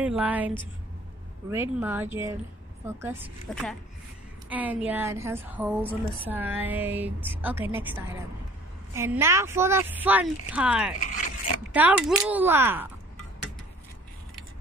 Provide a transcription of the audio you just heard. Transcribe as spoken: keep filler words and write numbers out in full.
Lines, red margin, focus, okay. And yeah, it has holes on the sides. Okay, next item. And now for the fun part, the ruler.